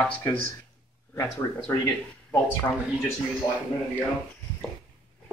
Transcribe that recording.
Because that's where you get bolts from that you just used like a minute ago.